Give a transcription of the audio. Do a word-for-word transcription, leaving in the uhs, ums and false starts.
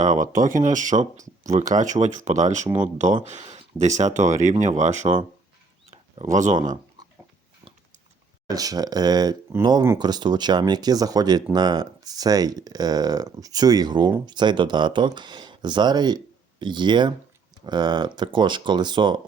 Ава токена, щоб викачувати в подальшому до десятого рівня вашого вазона. Дальше, е, новим користувачам, які заходять на цей, е, в цю ігру, в цей додаток, зараз є е, також колесо.